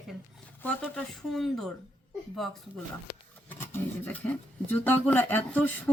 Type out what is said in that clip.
দেখেন কতটা সুন্দর বক্সগুলো। এই যে দেখেন জুতাগুলো এত।